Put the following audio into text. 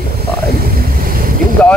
Juga.